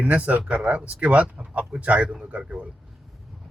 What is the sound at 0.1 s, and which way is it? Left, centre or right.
Speech, right.